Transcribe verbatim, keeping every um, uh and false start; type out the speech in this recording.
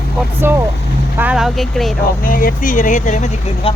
กดโซ่ปลาเราเกเกรดออก เนี่ย FC จะได้เฮ็ดจะได้ไม่สิขึ้นครับ.